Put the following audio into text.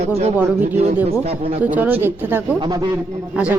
করবো, বড় ভিডিও দেবো। তো চলো দেখতে থাকো। আশা।